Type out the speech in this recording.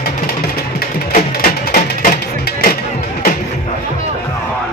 (no speech)